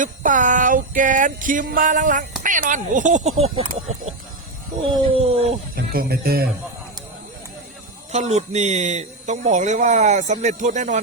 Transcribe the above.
รือเปล่าแกนคิมมาหลังๆแน่นอน โอ้โห โอ้ ช่างกล้องได้แต้ม ถ้าหลุดนี่ต้องบอกเลยว่าสำเร็จโทษแน่นอน